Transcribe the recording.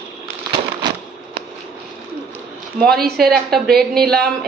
মরিসের একটা ব্রেড নিলাম।